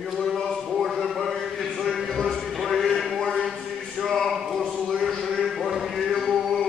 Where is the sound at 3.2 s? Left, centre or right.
Centre.